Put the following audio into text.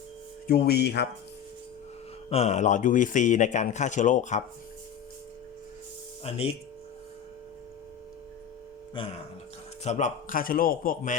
UV ครับ หลอด UVC ในการฆ่าเชื้อโรคครับ อันนี้ สำหรับฆ่าเชื้อโรคพวกแม